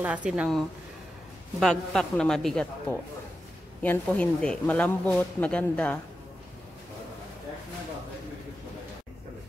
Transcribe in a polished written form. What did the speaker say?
Klase ng backpack na mabigat po. Yan po hindi. Malambot, maganda.